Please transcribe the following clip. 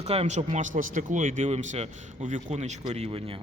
Чекаємо, щоб масло стекло, і дивимося у віконечко рівень.